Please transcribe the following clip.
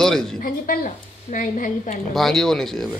ହେଇଛି। ଭାଙ୍ଗି ପାରିଲ ନାଇଁ, ଭାଙ୍ଗି ପାରିଲ। ଭାଙ୍ଗିବନି ସେ ଏବେ।